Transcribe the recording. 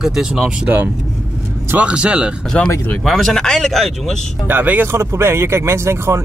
Het is in Amsterdam. Het is wel gezellig, maar het is wel een beetje druk. Maar we zijn er eindelijk uit, jongens. Ja, weet je het gewoon het probleem? Hier, kijk, mensen denken gewoon...